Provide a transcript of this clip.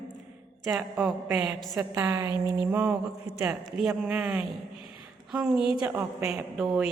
จะออกแบบสไตล์มินิมอลก็คือจะเรียบง่าย ห้องนี้จะออกแบบโดย